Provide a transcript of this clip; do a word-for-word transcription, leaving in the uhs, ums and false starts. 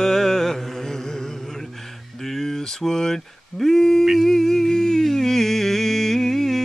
This would be.